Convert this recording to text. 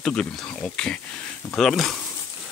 등급입니다. 오케이, 가져갑니다.